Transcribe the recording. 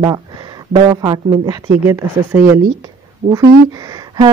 دوافعك من احتياجات أساسية ليك. وفيها.